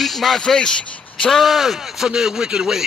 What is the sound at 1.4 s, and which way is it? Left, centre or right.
Speech, centre.